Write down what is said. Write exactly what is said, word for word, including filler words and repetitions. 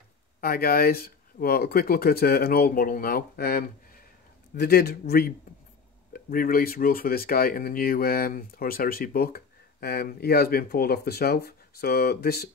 Hi guys, well, a quick look at uh, an old model now. Um, they did re re-release rules for this guy in the new um, Horus Heresy book. Um, he has been pulled off the shelf, so this